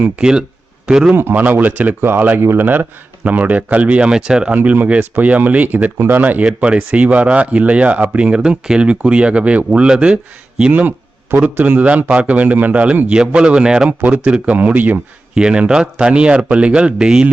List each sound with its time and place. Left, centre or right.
0.2 s speech: centre
1.1 s speech: right
2.0 s speech: right
2.4 s speech: right
3.2 s a man's voice: right
4.5 s a man's voice: right
6.4 s a man's voice: centre
8.4 s a man's voice: centre
10.6 s a sound: right
11.3 s a man's voice: right
15.4 s speech: centre